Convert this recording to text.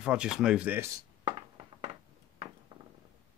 If I just move this.